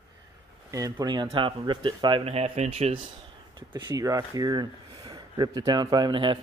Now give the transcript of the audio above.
And putting on top, and ripped it 5.5 inches. Took the sheetrock here and ripped it down 5.5